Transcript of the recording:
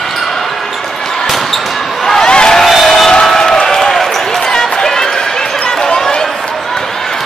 Keep it up, Kings! Keep it up, boys!